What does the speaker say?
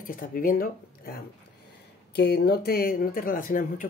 Que estás viviendo, que no te relacionas mucho.